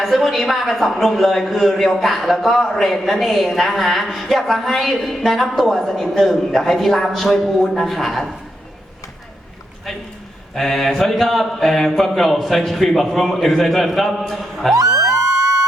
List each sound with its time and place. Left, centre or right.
0.0 s a woman's voice: centre
10.5 s a woman's voice: centre
15.1 s music: right